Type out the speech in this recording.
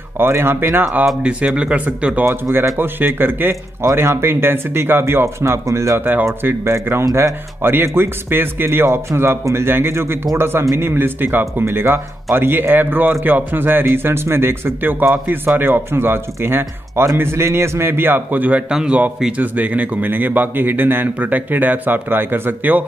और यहाँ पे ना आप डिसेबल कर सकते हो टॉर्च वगैरह को शेक करके। और यहाँ पे इंटेंसिटी का भी ऑप्शन आपको मिल जाता है, hot seat background है। और ये क्विक स्पेस के लिए ऑप्शंस आपको मिल जाएंगे जो कि थोड़ा सा मिनिमलिस्टिक आपको मिलेगा। और ये ऐप ड्रॉअर के ऑप्शंस है, रिसेंट्स में देख सकते हो काफी सारे ऑप्शंस आ चुके हैं। और मिसलेनियस में भी आपको जो है tons of features देखने को मिलेंगे। बाकी hidden and protected apps आप ट्राई कर सकते हो।